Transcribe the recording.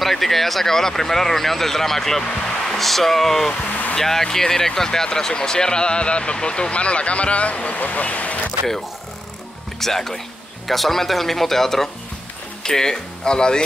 Práctica, ya se acabó la primera reunión del Drama Club. So, ya aquí es directo al teatro. Asumo. Cierra, pon tu mano en la cámara. Ok, exactly. Casualmente es el mismo teatro que Aladdin.